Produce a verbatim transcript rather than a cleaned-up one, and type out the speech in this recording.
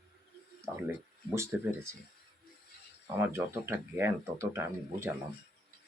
তাহলে বুঝতে পেরেছি, আমার যতটা জ্ঞান ততটা আমি বোঝালাম।